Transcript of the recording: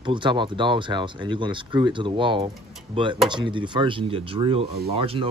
Pull the top off the dog's house and you're going to screw it to the wall. But what you need to do first, you need to drill a large enough